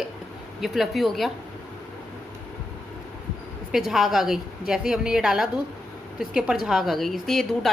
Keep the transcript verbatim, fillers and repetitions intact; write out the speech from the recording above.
ये फ्लफी हो गया, इस पर झाग आ गई। जैसे ही हमने ये डाला दूध तो इसके ऊपर झाग आ गई, इसलिए दूध।